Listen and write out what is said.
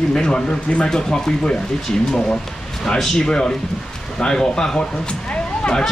你毋免烦恼，你莫阁看几尾啊，你钱无啊，来四尾予你，来500块，来。